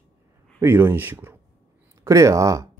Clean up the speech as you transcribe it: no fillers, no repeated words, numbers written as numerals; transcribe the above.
이런 식으로. 그래야.